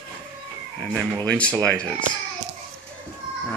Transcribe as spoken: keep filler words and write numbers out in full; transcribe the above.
And then we'll insulate it.